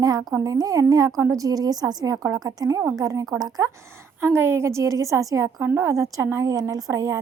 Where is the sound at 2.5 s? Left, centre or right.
Right.